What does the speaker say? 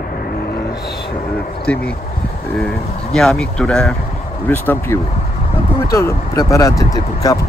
z tymi dniami, które wystąpiły. No, były to preparaty typu